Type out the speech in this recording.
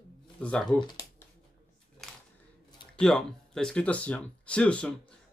Zahu. Aqui, ó, tá escrito assim, ó. Silson,